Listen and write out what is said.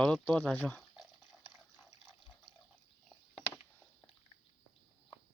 Tuab tuab tas zog.